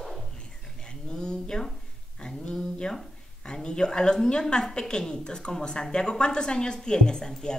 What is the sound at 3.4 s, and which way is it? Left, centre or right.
A woman's voice, left.